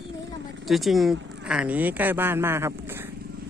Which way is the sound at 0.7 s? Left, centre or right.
Centre.